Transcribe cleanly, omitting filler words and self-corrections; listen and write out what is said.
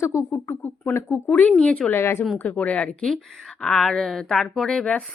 তো কুকুর টুকুর মানে কুকুরই নিয়ে চলে গেছে মুখে করে আর কি। আর তারপরে ব্যাস।